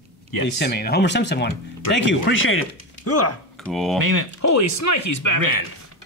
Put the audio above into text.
Yes. You sent me the Homer Simpson one. Thank you. Appreciate it. Ugh. Cool. Name it. Holy snikes, Batman.